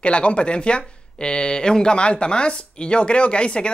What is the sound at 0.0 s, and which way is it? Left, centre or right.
Speech, left.